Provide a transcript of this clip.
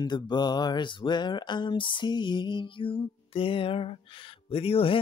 The bars where I'm seeing you there with your.